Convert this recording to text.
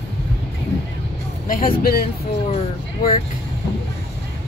My husband in for work.